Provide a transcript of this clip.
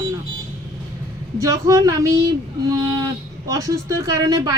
না। যখন আমি অসুস্থর কারণে।